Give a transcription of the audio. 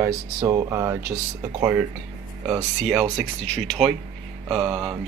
Guys, so I just acquired a CL63 toy.